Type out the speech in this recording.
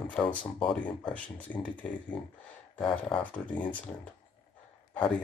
And found some body impressions indicating that after the incident, Paddy.